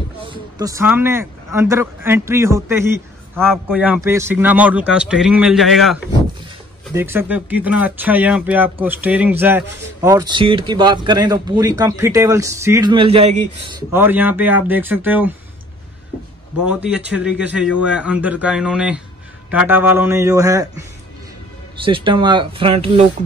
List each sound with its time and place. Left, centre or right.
0.3 s a man's voice: centre
16.6 s a man's voice: centre
21.8 s speech: centre